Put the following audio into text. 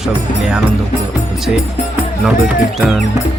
সব মিলে আনন্দ করছে। নগর কীর্তন।